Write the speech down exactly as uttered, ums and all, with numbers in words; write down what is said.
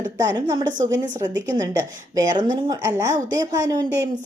നിർത്താനും നമ്മുടെ സുകന്യ ശ്രദ്ധിക്കുന്നുണ്ട്. വേറൊന്നിനും അല്ല, ഉദയഭാനുവിന്റെയും.